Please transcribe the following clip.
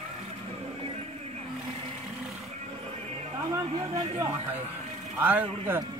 ஆ கொடுக்க.